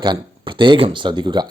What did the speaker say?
പ്രത്യേകം ശ്രദ്ധിക്കുക.